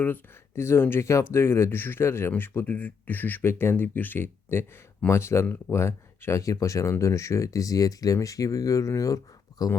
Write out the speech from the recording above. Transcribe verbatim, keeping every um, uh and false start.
Dizi önceki haftaya göre düşüşler yaşamış. Bu düşüş beklendiği bir şeydi. Maçlar ve Şakir Paşa'nın dönüşü diziyi etkilemiş gibi görünüyor. Bakalım.